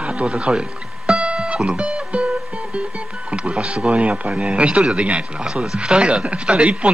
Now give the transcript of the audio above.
ーっとまた変わるじゃないですか。このとこ。あ、すごいね、やっぱりね。一人じゃできないですよ。あ、そうです。二人で一本。